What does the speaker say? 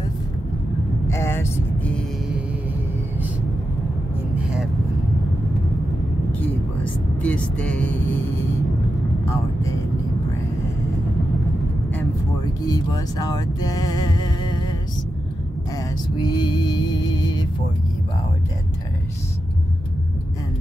As it is in heaven. Give us this day our daily bread, and forgive us our debts as we forgive our debtors. And